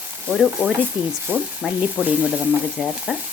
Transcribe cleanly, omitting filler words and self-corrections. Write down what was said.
ഒരു ടീസ്പൂൺ മല്ലിപ്പൊടിയും കൂടെ നമുക്ക് ചേർത്ത്.